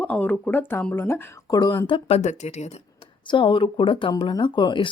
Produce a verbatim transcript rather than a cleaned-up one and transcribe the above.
ಅವರು ಕೂಡ ತಾಂಬೂಲನ ಕೊಡುವಂಥ ಪದ್ಧತಿ ರೀ ಅದು. ಸೊ ಅವರು ಕೂಡ ತಾಂಬೂಲನ ಕೊ.